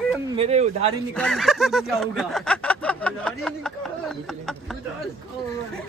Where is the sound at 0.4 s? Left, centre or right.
Centre.